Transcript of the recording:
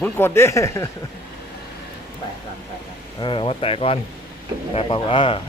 เพิ่งกดดิ แตะก่อนแตะก่อน เออเอามาแตะก่อน แตะเป่า